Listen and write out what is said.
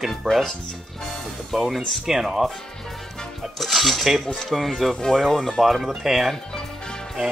Breasts with the bone and skin off. I put 2 tablespoons of oil in the bottom of the pan.